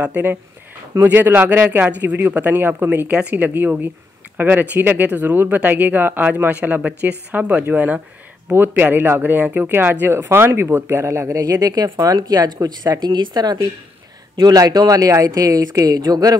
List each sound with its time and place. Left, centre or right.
0.0 s speech: right
14.4 s speech: right